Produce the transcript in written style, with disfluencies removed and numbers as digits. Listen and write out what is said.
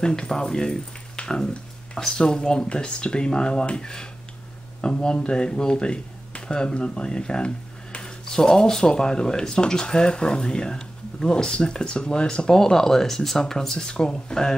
Think about you, and I still want this to be my life, and one day it will be permanently again. So also, by the way, it's not just paper on here, the little snippets of lace. I bought that lace in San Francisco.